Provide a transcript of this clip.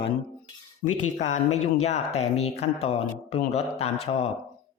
วิธีการไม่ยุ่งยากแต่มีขั้นตอนปรุงรสตามชอบ